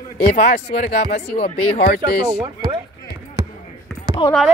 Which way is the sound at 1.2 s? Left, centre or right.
Left.